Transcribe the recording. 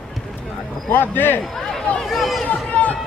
Ładnie!